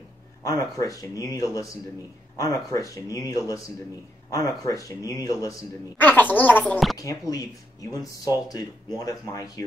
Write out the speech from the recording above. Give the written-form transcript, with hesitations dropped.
I'm a Christian, you need to listen to me. I'm a Christian, you need to listen to me. I'm a Christian, you need to listen to me. I'm a Christian, you need to listen to me. I can't believe you insulted one of my heroes.